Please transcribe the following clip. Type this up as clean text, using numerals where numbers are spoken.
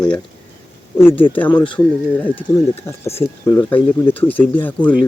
ওই দিতে আমার শুনলে যে রাইতে কোনো কাজটা সেলফ পাইলে পুইলে থইছে বিয়া করলি।